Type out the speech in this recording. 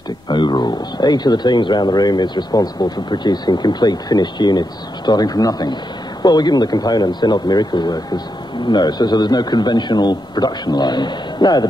Overalls. Each of the teams around the room is responsible for producing complete finished units. Starting from nothing? Well, we give them the components, they're not miracle workers. No, so there's no conventional production line? No, the